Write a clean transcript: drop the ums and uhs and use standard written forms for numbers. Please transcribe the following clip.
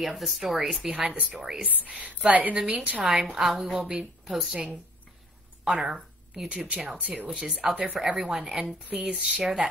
Of the stories behind the stories. But in the meantime, we will be posting on our YouTube channel too, which is out there for everyone. And please share that.